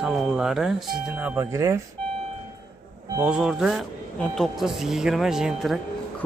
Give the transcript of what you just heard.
Salonlari, сиденье обогрев. Bozorda 19-20 Gentra.